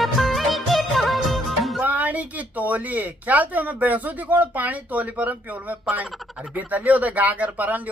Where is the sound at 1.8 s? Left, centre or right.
Right.